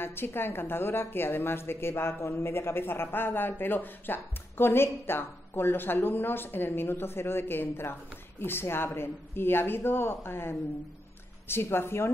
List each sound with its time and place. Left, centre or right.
0.0 s a woman's voice: left